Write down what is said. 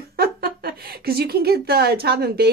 Because you can get the top and